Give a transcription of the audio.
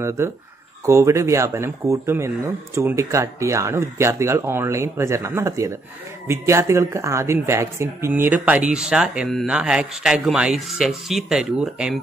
Covid വ്യാപനം കൂട്ടുമെന്നു ചൂണ്ടിക്കാട്ടിയാണ് വിദ്യാർത്ഥികൾ ഓൺലൈൻ പ്രചരണം നടത്തിയത്. വിദ്യാർത്ഥികൾക്ക് ആദ്യം വാക്സിൻ, പിന്നീട് പരീക്ഷ എന്ന ഹാഷ്ടാഗുമായി ശശി തരൂർ.